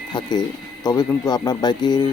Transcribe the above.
থাকে তবে কিন্তু আপনার বাইকের।